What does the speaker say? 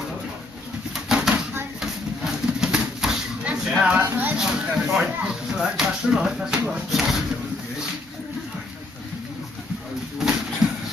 That's all right, that's all right.